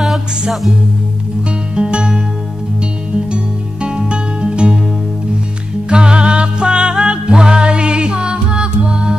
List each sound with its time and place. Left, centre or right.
1.8 s music: right
3.3 s music: right
5.9 s music: right